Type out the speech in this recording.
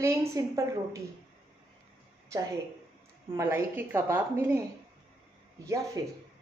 Plain simple रोटी, चाहे मलाई के कबाब मिलें या फिर।